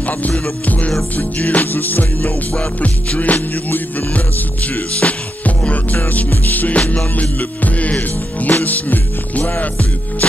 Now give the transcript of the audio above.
I've been a player for years, this ain't no rapper's dream. You leaving messages on her answer machine. I'm in the bed, listening, laughing.